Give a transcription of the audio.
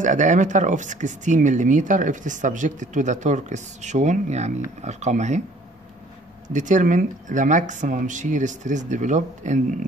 A diameter of 16 mm if it is subjected to the torque shown، يعني أرقام اهي. Determine the maximum shear stress developed in.